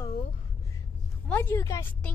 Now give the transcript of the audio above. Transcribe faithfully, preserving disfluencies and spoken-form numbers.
What do you guys think?